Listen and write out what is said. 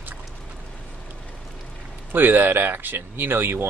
Look at that action. You know you want.